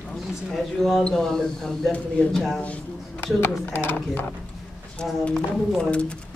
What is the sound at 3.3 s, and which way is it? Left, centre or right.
Speech, left.